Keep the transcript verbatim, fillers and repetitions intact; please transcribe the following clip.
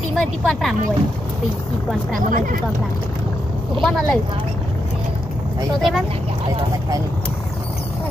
ពីរម៉ឺនពីរពាន់ប្រាំ មួយ ពីរ ពីរពាន់ប្រាំ មួយម៉ឺនពីរពាន់ប្រាំ គូបនអត់លើចូលត្រៀមហ្នឹង។ ហើយដាច់ខែនេះ។